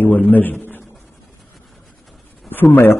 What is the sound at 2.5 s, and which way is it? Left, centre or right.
Speech, left.